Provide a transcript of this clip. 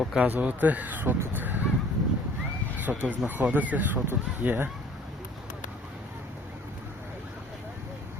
Показувати, що тут знаходиться, що тут є.